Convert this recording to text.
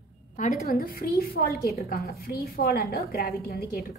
அடுத்து வந்து free fall கேட்டிருக்காங்க. Free fall under gravity வந்து கேட்டிருக்காங்க.